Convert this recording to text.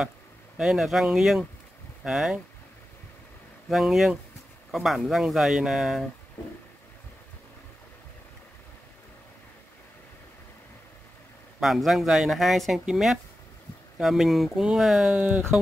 Đây là răng nghiêng. Đấy. Răng nghiêng có bản răng dày là 2 cm. Và mình cũng không.